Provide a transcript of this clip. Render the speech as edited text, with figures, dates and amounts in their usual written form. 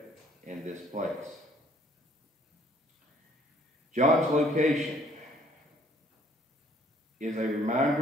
in this place. John's location is a reminder.